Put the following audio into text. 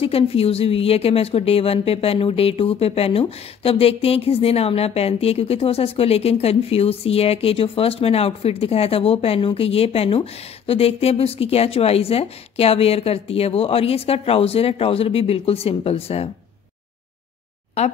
Confuse हुई है कि मैं इसको डे 1 पे पहनूं, डे 2 पे पहनूं। तो अब देखते हैं किस दिन आमना पहनती है, क्योंकि थोड़ा सा इसको लेकिन कंफ्यूज सी है कि जो फर्स्ट मैंने आउटफिट दिखाया था वो पहनूं कि ये पहनूं। तो देखते हैं अभी उसकी क्या चॉइस है, क्या वेयर करती है वो। और ये इसका ट्राउज़र है, ट्राउज़र भी बिल्कुल सिंपल सा है। अब।